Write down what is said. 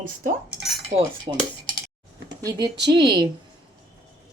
స్పూన్స్తో 4 spoons. ఇది వచ్చి.